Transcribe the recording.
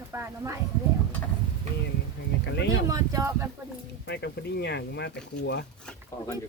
ป่าหน่อไม้ก็แล้ว แม่น ทางนี้ก็แล้ว พอดีเหมาะเจาะกันพอดี ไปกับพอดีย่างมาแต่ครัว ພໍ້ກັນຢູ່